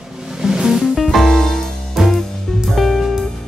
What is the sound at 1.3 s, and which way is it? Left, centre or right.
Music, centre.